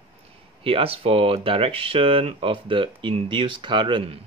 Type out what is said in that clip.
He asked for direction of the induced current.